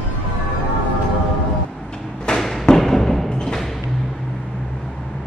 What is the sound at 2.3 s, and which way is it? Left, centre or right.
Thump, left.